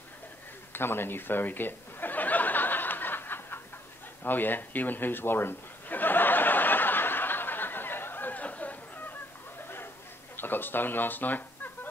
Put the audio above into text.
Come on in, you furry git. Oh yeah, you and who's Warren? I got stoned last night.